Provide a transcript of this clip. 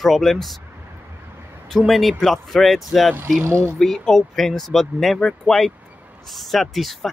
Problems. Too many plot threads that the movie opens but never quite satisfactorily.